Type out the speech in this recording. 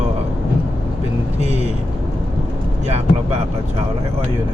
เป็นที่ ยากลำบากกับชาวไร่อ้อยอยู่นะ